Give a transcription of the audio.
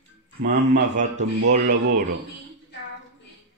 Mamma ha fatto un buon lavoro.